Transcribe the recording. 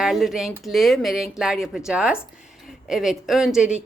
Renkli merenkler yapacağız. Evet, öncelikle.